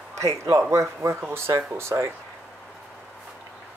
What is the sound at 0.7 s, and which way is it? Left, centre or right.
Speech, right.